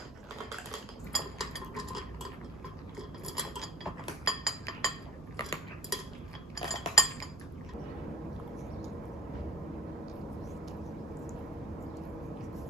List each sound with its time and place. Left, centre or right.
0.5 s cutlery: centre